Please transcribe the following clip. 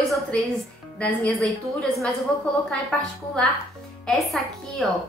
Dois ou três das minhas leituras, mas eu vou colocar em particular essa aqui, ó.